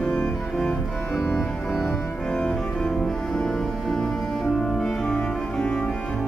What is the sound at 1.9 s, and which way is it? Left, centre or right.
Organ, centre.